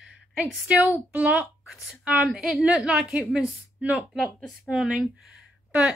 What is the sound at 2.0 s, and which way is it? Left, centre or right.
Speech, centre.